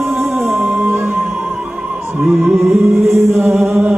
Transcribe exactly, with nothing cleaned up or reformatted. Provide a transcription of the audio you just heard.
Shri.